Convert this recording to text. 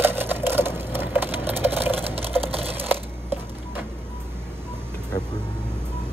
Pepper.